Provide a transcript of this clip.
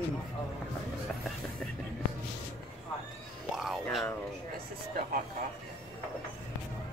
Wow. No. This is the hot coffee.